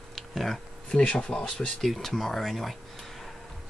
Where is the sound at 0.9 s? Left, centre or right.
Left.